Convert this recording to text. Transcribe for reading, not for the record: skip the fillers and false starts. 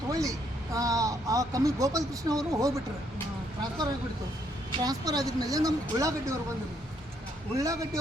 ಹೊಳ್ಳಿ ಆ ಕಮ್ಮಿ ಗೋಪಾಲಕೃಷ್ಣ ಅವರು ಹೋಗ್ಬಿಟ್ರು, ಟ್ರಾನ್ಸ್ಫರ್ ಆಗಿಬಿಡ್ತು. ಟ್ರಾನ್ಸ್ಫರ್ ಆಗಿದ್ಮೇಲೆ ನಮ್ಮ ಉಳ್ಳಾಗಡ್ಡಿಯವರು ಬಂದರು. ಉಳ್ಳಾಗಡ್ಡಿ.